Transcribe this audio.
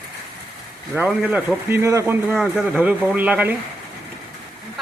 रावण गेला सोबती नव्हता कोण त्याचा धरू पकडून लागाले.